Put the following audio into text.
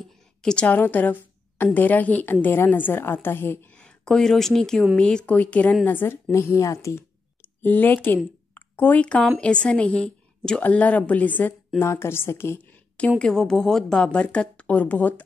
कि चारों तरफ अंधेरा ही अंधेरा नज़र आता है, कोई रोशनी की उम्मीद, कोई किरण नज़र नहीं आती। लेकिन कोई काम ऐसा नहीं जो अल्लाह रब्बुल इज़्ज़त ना कर सके, क्योंकि वो बहुत बाबरकत और बहुत।